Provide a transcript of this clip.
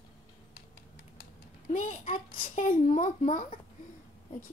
Mais à quel moment? Ok.